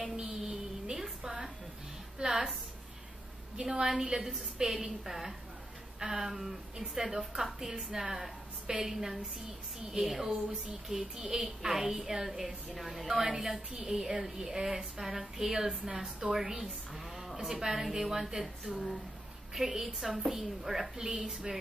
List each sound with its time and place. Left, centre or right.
0.0 s speech: centre
1.2 s music: centre
2.1 s a woman's voice: centre
3.5 s a woman's voice: centre